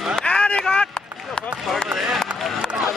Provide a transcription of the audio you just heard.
Ja, det er godt!